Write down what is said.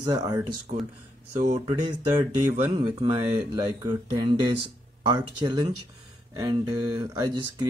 The art school. So today is the day one with my 10 days art challenge, and I just